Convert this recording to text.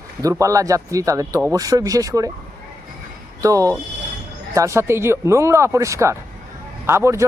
দূরপাল্লার যাত্রী তাদের তো অবশ্যই বিশেষ করে। তো তার সাথে এই যে নোংরা অপরিষ্কার আবর্জনা।